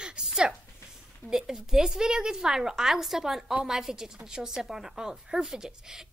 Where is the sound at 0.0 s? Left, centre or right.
Centre.